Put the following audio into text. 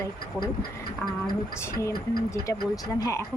করো। আর হচ্ছে যেটা বলছিলাম, হ্যাঁ এখন।